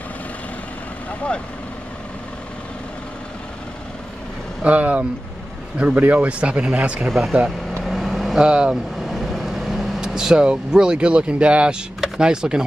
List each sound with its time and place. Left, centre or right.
4.6 s speech: right
7.1 s speech: centre
7.8 s vehicle: centre
12.0 s speech: centre